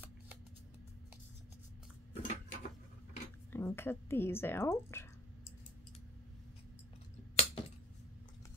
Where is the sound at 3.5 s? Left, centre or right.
Centre.